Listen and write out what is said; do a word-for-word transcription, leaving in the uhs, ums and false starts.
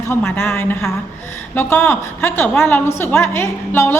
เข้ามาได้นะคะ แล้วก็ถ้าเกิดว่าเรารู้สึกว่า เอ๊ะ เรา